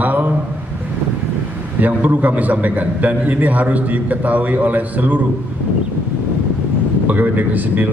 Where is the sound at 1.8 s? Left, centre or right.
Right.